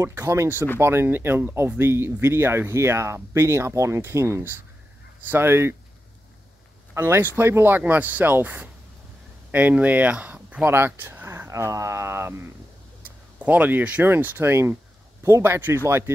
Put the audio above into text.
Put comments at the bottom of the video here beating up on Kingz. So unless people like myself and their product quality assurance team pull batteries like this